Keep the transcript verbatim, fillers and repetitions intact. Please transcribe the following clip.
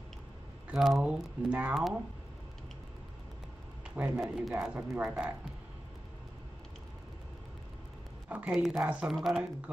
go now. Wait a minute, you guys. I'll be right back. Okay, you guys, so I'm gonna go.